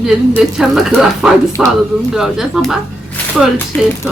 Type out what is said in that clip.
De ne kadar fayda sağladığını göreceğiz ama böyle bir şey yapıyorum.